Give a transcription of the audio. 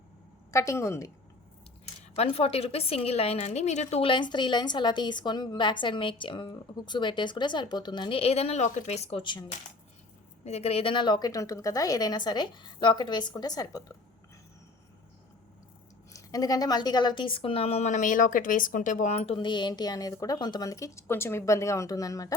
Cutting ఉంది. ₹140 single line అండి. మీరు two lines, three lines అలా తీసుకొని back side make hooks పెట్టేసుకుంటే సరిపోతుందండి. ఏదైనా లాకెట్ వేసుకోవచ్చండి. మీ దగ్గర ఏదైనా లాకెట్ ఉంటుంది కదా, ఏదైనా సరే లాకెట్ వేసుకుంటే సరిపోతుంది. ఎందుకంటే మల్టీ కలర్ తీసుకున్నాము మనం, ఏ లాకెట్ వేసుకుంటే బాగుంటుంది ఏంటి అనేది కూడా కొంతమందికి కొంచెం ఇబ్బందిగా ఉంటుందన్నమాట.